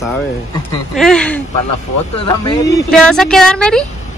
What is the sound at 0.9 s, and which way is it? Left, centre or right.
Speech, centre.